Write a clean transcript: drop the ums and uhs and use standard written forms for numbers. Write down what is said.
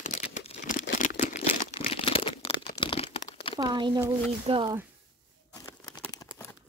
Finally gone.